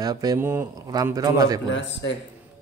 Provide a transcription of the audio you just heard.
HP-mu RAM piro, Mas Ipul? 12.